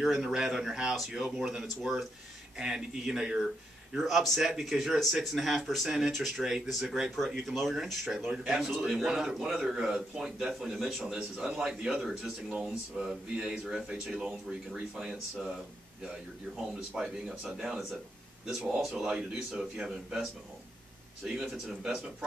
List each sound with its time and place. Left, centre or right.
0.0 s a man's voice: centre